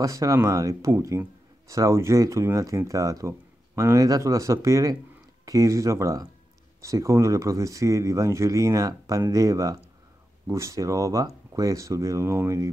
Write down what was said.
Passerà male, Putin sarà oggetto di un attentato, ma non è dato da sapere che esito avrà. Secondo le profezie di Vangelina Pandeva Gusterova, questo è il vero nome di